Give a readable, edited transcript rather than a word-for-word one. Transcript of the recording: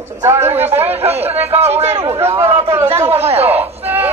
좀 작게 보일 수 있는데 실제로 보면 굉장히 커요.